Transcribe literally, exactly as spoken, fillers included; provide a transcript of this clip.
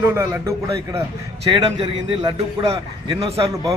కిలోల లడ్డు కూడా ఇక్కడ చేయడం జరిగింది. లడ్డు కూడా ఎన్నోసార్లు.